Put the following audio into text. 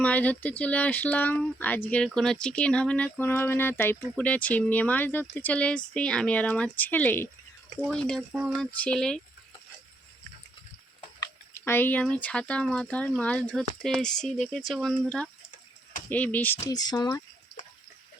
মাছ ধরতে চলে আসলাম। আজকের কোনো চিকেন হবে না, কোনো হবে না, তাই পুকুরে ছিপ নিয়ে মাছ ধরতে চলে এসেছি আমি আর আমার ছেলে। ওই দেখো আমার ছেলে। এই আমি ছাতা মাথায় মাছ ধরতে এসেছি, দেখেছো বন্ধুরা, এই বৃষ্টির সময়।